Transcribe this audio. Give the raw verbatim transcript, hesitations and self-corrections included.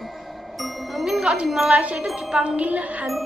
Mungkin kalau di Malaysia itu dipanggil hantu.